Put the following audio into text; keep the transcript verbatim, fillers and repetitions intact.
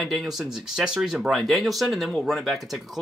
Danielson's accessories and Bryan Danielson, and then we'll run it back and take a closer